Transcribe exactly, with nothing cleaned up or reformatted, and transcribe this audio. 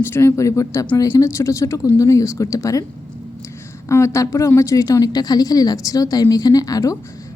স্টোনের পরিবর্তে আপনারা এখানে ছোট ছোট কুন্দনও ইউজ করতে পারেন। তারপরেও আমার চুড়িটা অনেকটা খালি খালি লাগছিলো, তাই আমি এখানে আরও।